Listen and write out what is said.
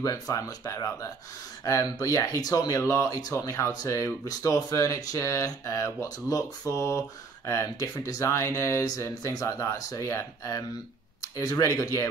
Won't find much better out there. But yeah, he taught me a lot. He taught me how to restore furniture, what to look for, different designers and things like that. So yeah, it was a really good year.